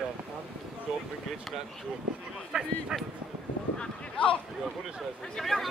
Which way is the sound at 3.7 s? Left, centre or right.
Left.